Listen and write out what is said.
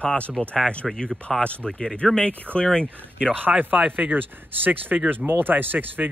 Possible tax rate you could possibly get. If you're clearing, high five figures, six figures, multi six figures,